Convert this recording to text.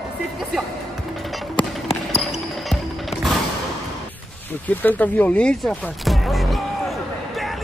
Você fica assim, ó. Por que tanta violência, rapaz?